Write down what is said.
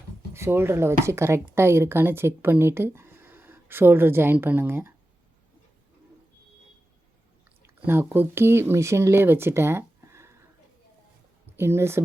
ஷோல்டரில் வச்சு கரெக்டாக இருக்கான்னு செக் பண்ணிவிட்டு ஷோல்டர் ஜாயின் பண்ணுங்கள். நான் கொக்கி மிஷின்லேயே வச்சுட்டேன். இன்விசிபிள்.